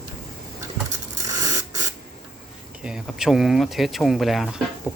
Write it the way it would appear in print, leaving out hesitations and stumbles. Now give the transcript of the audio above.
โอเคครับชง test ชงไปแล้วนะครับ